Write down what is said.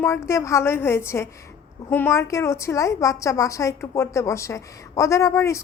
Homework দিয়ে ভালোই হয়েছে। হোমওয়ার্কের অছিলায় বাচ্চা বাসায় একটু পড়তে বসে। ওদের আবার।